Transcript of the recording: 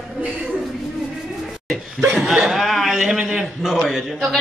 Ah, déjeme leer. No voy a llenar.